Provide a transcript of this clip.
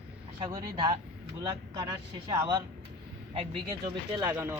আশা করি ধানগুলা কাটার শেষে আবার 1 বিঘে জমিতে লাগানো।